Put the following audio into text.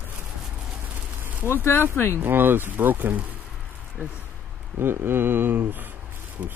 What's that thing? Oh, it's broken. It is.